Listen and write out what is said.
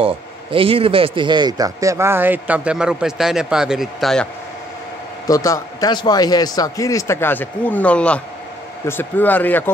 Ei hirveästi heitä. Vähän heittää, mutta en mä rupea sitä enempää virittää. Ja tässä vaiheessa kiristäkää se kunnolla, jos se pyörii ja.